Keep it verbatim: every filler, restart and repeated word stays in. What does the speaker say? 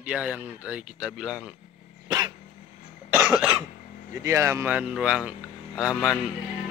Dia yang tadi kita bilang. Jadi halaman ruang halaman.